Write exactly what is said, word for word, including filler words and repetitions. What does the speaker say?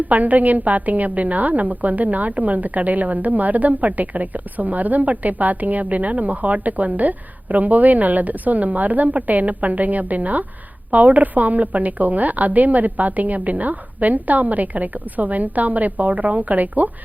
பண்ணுறீங்கன்னு பார்த்தீங்க அப்படின்னா நமக்கு வந்து நாட்டு மருந்து கடையில் வந்து மருதம்பட்டை கிடைக்கும். ஸோ மருதம்பட்டை பார்த்தீங்க அப்படின்னா நம்ம ஹார்ட்டுக்கு வந்து ரொம்பவே நல்லது. ஸோ இந்த மருதம்பட்டை என்ன பண்ணுறீங்க அப்படின்னா பவுடர் ஃபார்மில் பண்ணிக்கோங்க. அதே மாதிரி பார்த்தீங்க அப்படின்னா வெண்தாமரை கிடைக்கும். ஸோ வெண்தாமரை பவுடராகவும் கிடைக்கும்.